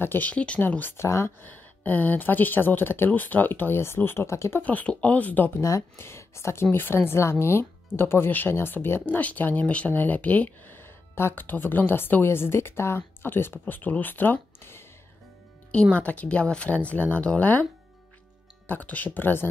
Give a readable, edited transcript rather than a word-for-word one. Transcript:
Takie śliczne lustra. 20 zł takie lustro i to jest lustro takie po prostu ozdobne z takimi frędzlami do powieszenia sobie na ścianie, myślę najlepiej. Tak to wygląda, z tyłu jest dykta, a tu jest po prostu lustro i ma takie białe frędzle na dole. Tak to się prezentuje.